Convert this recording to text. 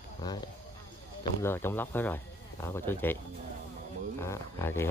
Đấy, chống lơ chống lóc hết rồi. Đó cô chú anh chị. Đó, thì.